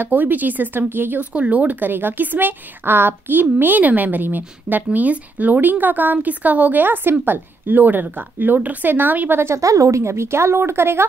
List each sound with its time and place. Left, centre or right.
0.0 s a woman's voice: right
1.3 s a woman's voice: right
9.6 s a woman's voice: right